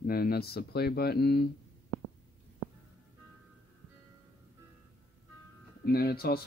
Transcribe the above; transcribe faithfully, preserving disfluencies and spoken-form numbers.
And then that's the play button. And then it's also